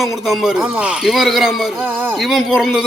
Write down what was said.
கொடுத்தான் பாரு. இவன் இருக்கிறான் பாரு. இவன் பிறந்தது.